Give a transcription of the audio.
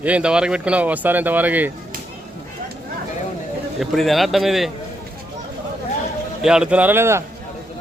ఏ ఇంతవరకు పెట్టుకున్నావు? వస్తారు ఇంతవరకు? ఎప్పుడు ఇదేనా అడ్డం ఇది? ఏ అడుగుతున్నారా లేదా?